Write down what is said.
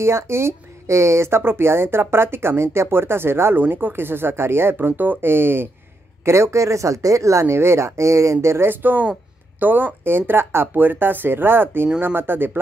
Y esta propiedad entra prácticamente a puerta cerrada. Lo único que se sacaría de pronto, creo que resalté la nevera. De resto, todo entra a puerta cerrada. Tiene unas matas de